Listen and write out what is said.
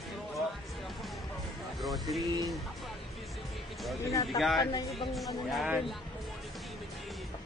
Po. Mga grocery. Grocery, bigas. Tinatakpan na yung ibang ano Yan. natin.